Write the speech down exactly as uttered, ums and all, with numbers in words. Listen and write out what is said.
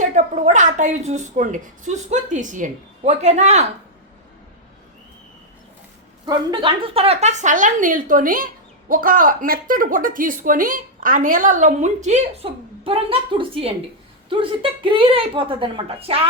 తీసేటప్పుడు కూడా ఆ టైం చూసుకోండి, చూసుకొని తీసేయండి, ఓకేనా? రెండు గంటల తర్వాత చల్లని నీళ్ళతోని ఒక మెత్తడి గుడ్డ తీసుకొని ఆ నీళ్ళల్లో ముంచి శుభ్రంగా తుడిసియండి. తుడిసితే క్లియర్ అయిపోతుంది అనమాట. చాలా.